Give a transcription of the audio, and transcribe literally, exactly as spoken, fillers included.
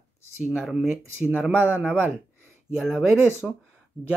sin, arme, sin armada naval. Y al haber eso, ya